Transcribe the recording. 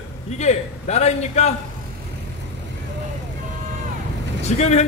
이게 나라입니까? 지금.